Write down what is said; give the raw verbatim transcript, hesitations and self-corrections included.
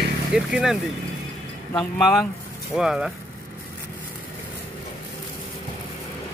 Irgi nanti? Nang Pemalang. Walah.